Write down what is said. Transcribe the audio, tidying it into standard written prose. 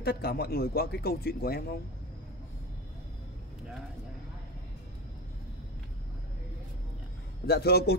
Tất cả mọi người qua cái câu chuyện của em không? Dạ. Dạ thưa cô.